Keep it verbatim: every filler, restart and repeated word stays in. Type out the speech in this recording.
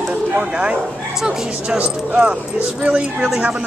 Poor guy. He's just, uh, he's really, really having